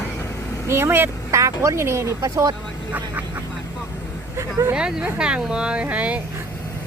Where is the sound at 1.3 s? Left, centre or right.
Right.